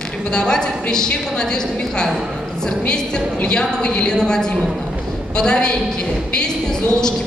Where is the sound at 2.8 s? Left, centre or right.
Centre.